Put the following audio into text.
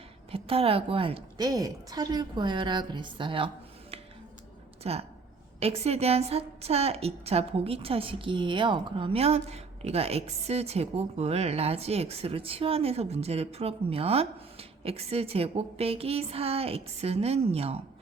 베타라고 할 때 차를 구하여라 그랬어요. 자, x에 대한 4차, 2차, 복이차식이에요. 그러면 우리가 x제곱을 large x로 치환해서 문제를 풀어보면 x제곱 빼기 4x는 0.